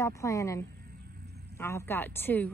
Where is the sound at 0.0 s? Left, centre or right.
Centre.